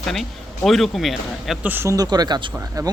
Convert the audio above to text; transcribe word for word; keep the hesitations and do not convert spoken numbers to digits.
পাকিস্তানি ওই রকমই এটা, এত সুন্দর করে কাজ করা এবং।